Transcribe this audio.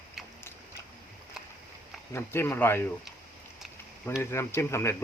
น้ำจิ้มอร่อยอยู่ วันนี้น้ำจิ้มสำเร็จ